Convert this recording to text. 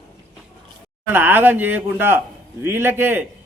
ఆగం చేయకుండా వీళ్ళకే.